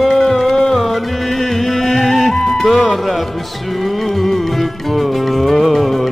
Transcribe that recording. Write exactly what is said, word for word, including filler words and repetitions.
Τώρα που σου.